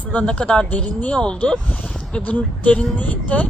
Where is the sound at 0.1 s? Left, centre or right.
Centre.